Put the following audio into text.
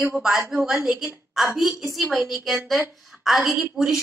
वो बाद में होगा, लेकिन अभी इसी महीने के अंदर आगे की पूरी।